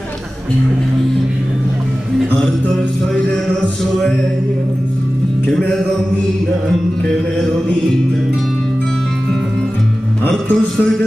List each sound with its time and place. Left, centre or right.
10.2 s music: centre